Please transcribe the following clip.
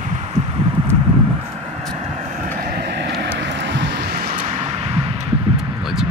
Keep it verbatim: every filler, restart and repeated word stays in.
Lights.